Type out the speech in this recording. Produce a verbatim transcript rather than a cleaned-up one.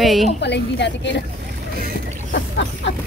Pala hindi natin kailangan.